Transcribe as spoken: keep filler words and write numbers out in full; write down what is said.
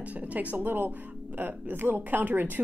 It takes a little, uh, it's a little counterintuitive.